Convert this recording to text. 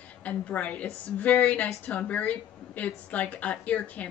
and bright. It's very nice tone, it's like ear candy.